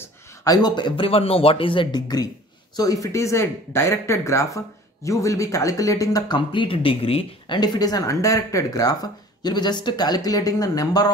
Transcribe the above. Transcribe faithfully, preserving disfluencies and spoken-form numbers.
I hope everyone know what is a degree. So if it is a directed graph, you will be calculating the complete degree, and if it is an undirected graph, you'll be just calculating the number